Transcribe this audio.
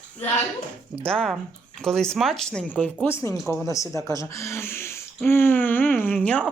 Реально? Да. Коли смачненько і вкусненько, вона завжди каже: «М-м-м, ням».